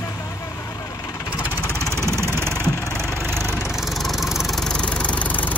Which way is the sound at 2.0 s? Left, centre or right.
Right.